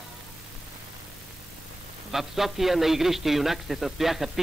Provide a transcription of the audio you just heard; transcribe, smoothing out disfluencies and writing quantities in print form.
В София на игрище Юнак се състояха.